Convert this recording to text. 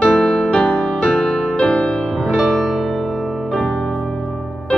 (no speech)